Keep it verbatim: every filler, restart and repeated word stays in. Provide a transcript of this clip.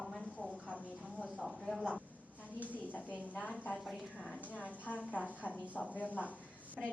มั่นคงค่ะมีทั้งหมด สอง เรื่องหลัก ด้านที่ สี่ จะเป็นด้านการบริหารงานภาครัฐค่ะมี สอง เรื่องหลักประเด็น